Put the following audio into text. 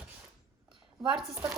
Вартість такого